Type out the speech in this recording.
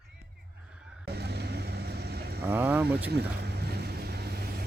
아, 멋집니다.